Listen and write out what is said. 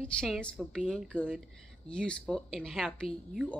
Chance for being good, useful, and happy you